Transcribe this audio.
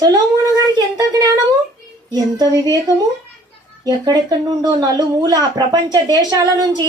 సొలొమోను గారికి ఎంత జ్ఞానము, ఎంత వివేకము, ఎక్కడెక్కడి నుండో నలుమూల ప్రపంచ దేశాల నుంచి.